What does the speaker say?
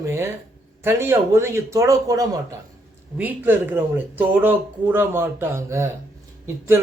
தனியாக ஒதுங்கி தொடக்கூட மாட்டாங்க. வீட்டில் இருக்கிறவங்களை தொடக்கூட மாட்டாங்க. இத்தனை.